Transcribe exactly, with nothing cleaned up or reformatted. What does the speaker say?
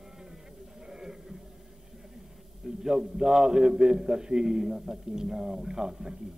जब दाग बेकसी न सकीना उठा सकी।